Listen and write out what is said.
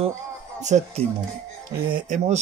Séptimo. Hemos